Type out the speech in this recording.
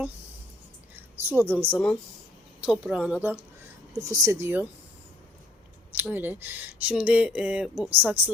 Suladığım zaman toprağına da nüfus ediyor. Öyle. Şimdi bu saksı.